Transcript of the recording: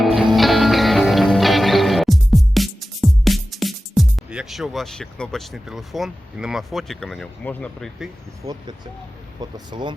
Якщо у вас ще кнопочний телефон і нема фотика на ньому, можна прийти і сфоткатися в фотосалон.